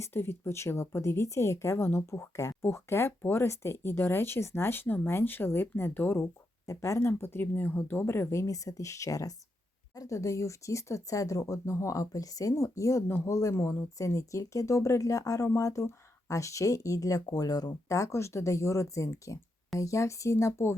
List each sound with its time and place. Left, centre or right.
0.0 s speech: left
6.7 s speech: left
7.1 s speech: left